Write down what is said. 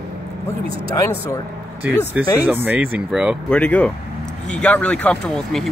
Look at him, he's a dinosaur. Dude, this is amazing, bro. Where'd he go? He got really comfortable with me. He